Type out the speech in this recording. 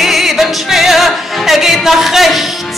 Leben schwer. Er geht nach rechts.